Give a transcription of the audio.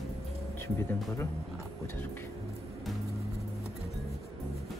준비된 거를 꽂아줄게.